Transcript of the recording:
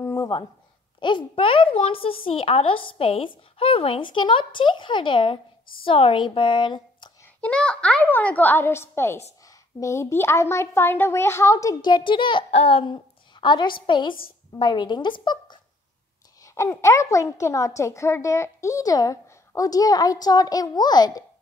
Move on. If bird wants to see outer space, her wings cannot take her there. Sorry, bird. You know, I want to go outer space. Maybe I might find a way how to get to the outer space by reading this book. An airplane cannot take her there either. Oh dear, I thought it would.